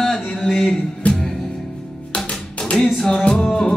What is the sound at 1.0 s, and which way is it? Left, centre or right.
Music, left.